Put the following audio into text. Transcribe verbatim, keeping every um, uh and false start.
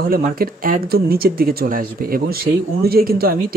তাহলে মার্কেট একদম নিচের দিকে চলে আসবে এবং সেই অনুযায়ী কিন্তু আমি।